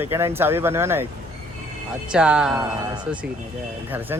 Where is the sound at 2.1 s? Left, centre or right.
Centre.